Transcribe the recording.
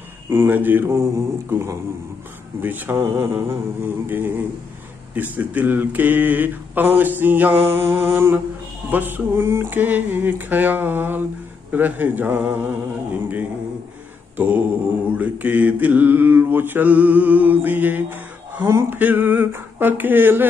नजरों को हम बिछाएंगे। इस दिल के आशियाना बस उनके ख्याल रह जाएंगे। तोड़ के दिल वो चल दिए, हम फिर अकेले।